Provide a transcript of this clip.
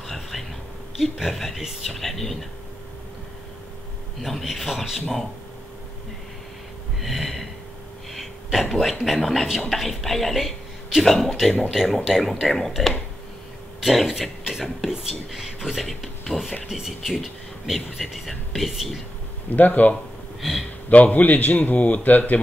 Crois vraiment qu'ils peuvent aller sur la Lune? Non mais franchement, t'as beau être même en avion, t'arrives pas à y aller. Tu vas monter, monter, monter, monter, monter. Tiens, vous êtes des imbéciles. Vous avez beau faire des études, mais vous êtes des imbéciles. D'accord. Donc vous, les djinns, vous.